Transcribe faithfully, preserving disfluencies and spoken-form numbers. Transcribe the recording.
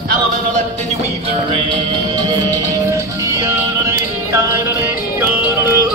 Allemande left and you weave the ring.